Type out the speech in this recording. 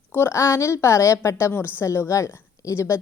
ഖുർആനിൽ പറയപ്പെട്ട മുർസലുകൾ.